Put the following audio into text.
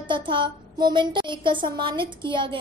तथा मोमेंटो देकर सम्मानित किया गया।